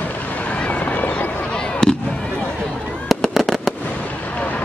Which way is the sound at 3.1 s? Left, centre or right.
Centre.